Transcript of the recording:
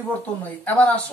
পরিবর্তন নয়। এবার আসো।